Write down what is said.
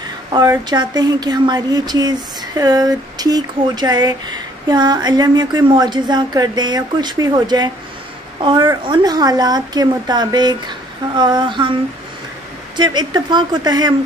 और चाहते हैं कि हमारी ये चीज़ ठीक हो जाए या अल्लाह मियाँ कोई मुआजिज़ा कर दें या कुछ भी हो जाए, और उन हालात के मुताबिक हम जब इत्तेफाक होता है हम।